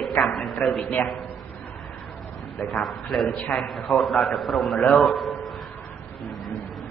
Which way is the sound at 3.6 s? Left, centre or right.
Centre.